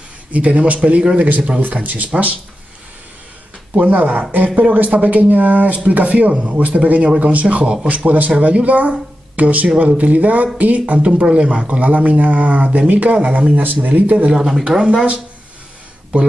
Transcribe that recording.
Y tenemos peligro de que se produzcan chispas. Pues nada, espero que esta pequeña explicación o este pequeño consejo os pueda ser de ayuda, que os sirva de utilidad y ante un problema con la lámina de mica, la lámina Siderite del horno microondas, pues